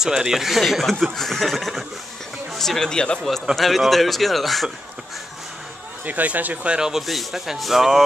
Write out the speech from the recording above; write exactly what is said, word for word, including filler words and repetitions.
Så är det ju. Se vi kan dela på oss då. Jag vet inte hur vi ska göra då. Vi kan ju kanske skära av och byta kanske. Ja.